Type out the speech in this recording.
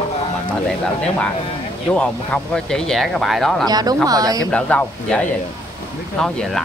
Mình mới tìm được. Nếu mà chú Hùng không có chỉ vẽ cái bài đó là mình không bao giờ kiếm được đâu, dễ gì. Nói về.